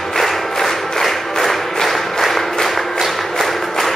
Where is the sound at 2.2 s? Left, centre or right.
Centre.